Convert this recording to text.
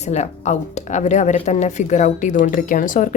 out. അവർ അവരെ തന്നെ figure out ചെയ്തുകൊണ്ടിരിക്കുകയാണ്. സോ അവർക്ക്